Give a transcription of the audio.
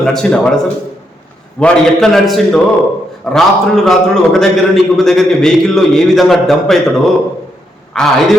నడిచిండా వాడు అసలు? వాడు ఎట్లా నడిచిండో, రాత్రులు రాత్రులు ఒక దగ్గర నుండి ఇంకొక దగ్గరికి వెహికల్లో ఏ విధంగా డంప్ అవుతాడో, ఆ 5